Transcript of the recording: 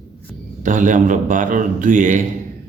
তাহলে আমরা 12-র 2-এ।